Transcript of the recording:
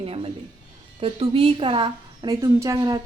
महिन्यामध्ये. तर तुम्हीही करा आणि तुमच्या घरात.